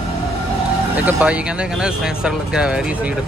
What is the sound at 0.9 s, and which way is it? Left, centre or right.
Speech, centre.